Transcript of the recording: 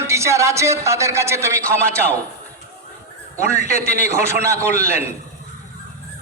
Teacher আছে তাদের কাছে তুমি ক্ষমা চাও। উল্টে তিনি ঘোষণা করলেন।